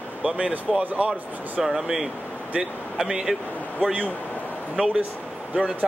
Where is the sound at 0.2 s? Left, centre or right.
Right.